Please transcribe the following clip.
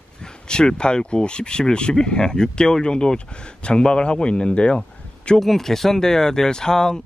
7, 8, 9, 10, 11, 12, 6개월 정도 장박을 하고 있는데요. 조금 개선돼야 될 사항.